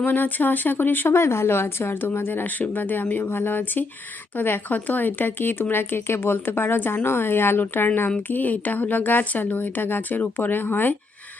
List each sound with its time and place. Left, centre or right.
0.0 s a woman's voice: left
1.1 s a woman's voice: left
8.3 s a woman's voice: left